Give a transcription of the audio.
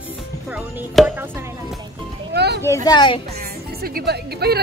For only 4,999. Yes, So, giba.